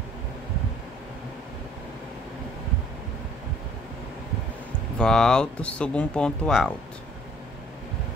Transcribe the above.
Volto, subo um ponto alto.